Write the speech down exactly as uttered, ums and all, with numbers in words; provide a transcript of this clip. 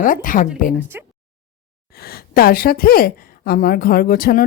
থাকবেন। তার সাথে আমার ঘর গোছানো।